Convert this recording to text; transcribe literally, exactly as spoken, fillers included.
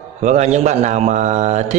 Vâng, những bạn nào mà thích.